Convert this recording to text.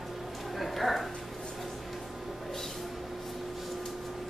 Good girl.